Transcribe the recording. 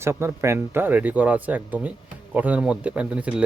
আপনার প্যান্টটা রেডি করা আছে একদমই কটনের মধ্যে, প্যান্টের নিচে।